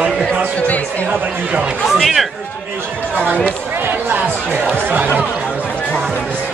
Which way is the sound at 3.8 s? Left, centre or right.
Right.